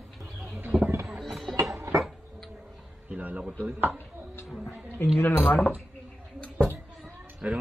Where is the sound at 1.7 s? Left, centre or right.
Right.